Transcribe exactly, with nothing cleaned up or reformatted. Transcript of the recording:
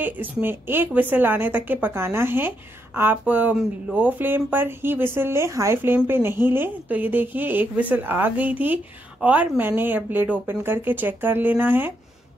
इसमें एक विसल आने तक के पकाना है। आप लो फ्लेम पर ही विसल लें, हाई फ्लेम पे नहीं लें। तो ये देखिए एक विसल आ गई थी और मैंने अब लिड ओपन करके चेक कर लेना है।